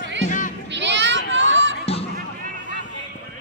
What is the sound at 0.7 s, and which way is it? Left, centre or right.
Children playing, right.